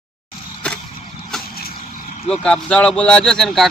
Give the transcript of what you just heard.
પેલો કાપજાળો બોલાવજો છે ને.